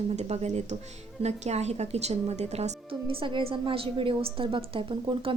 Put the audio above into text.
मध्ये बघायला येतो, नक्की आहे का किचनमध्ये. तर असं तुम्ही सगळेजण माझे व्हिडिओज तर बघताय, पण कोण.